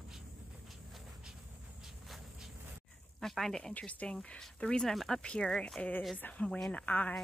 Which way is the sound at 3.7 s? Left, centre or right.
Left.